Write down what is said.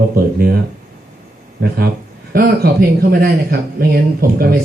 เปิดเนื้อ นะครับ ก็ขอเพลงเข้ามาได้นะครับ ไม่งั้นผมก็ไม่